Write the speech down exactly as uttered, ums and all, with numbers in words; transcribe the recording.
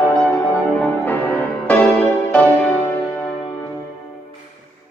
(no speech)